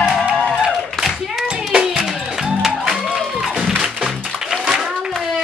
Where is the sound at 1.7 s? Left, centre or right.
Right.